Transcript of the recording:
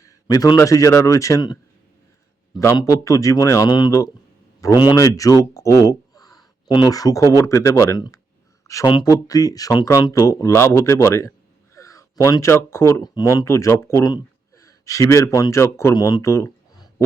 মিথুন রাশি যারা রয়েছেন, দাম্পত্য জীবনে আনন্দ, ভ্রমণের যোগ ও কোনো সুখবর পেতে পারেন। সম্পত্তি সংক্রান্ত লাভ হতে পারে। পঞ্চাক্ষর মন্ত্র জপ করুন, শিবের পঞ্চাক্ষর মন্ত্র।